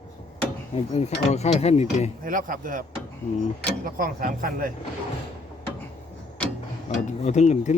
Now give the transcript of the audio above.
เอาค่าขั้นนี้เต ให้เราขับด้วยครับ อืม เราคล้องสามคันเลย เอาถึงกันที่